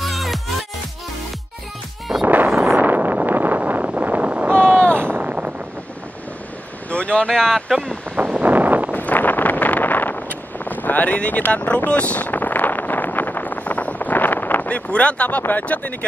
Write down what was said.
Oh, donyone adem. Hari ini kita nerutus. Liburan tanpa budget ini, guys.